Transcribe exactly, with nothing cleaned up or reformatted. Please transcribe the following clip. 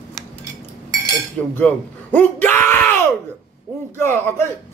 It's so good. Oh God! Oh God! Okay.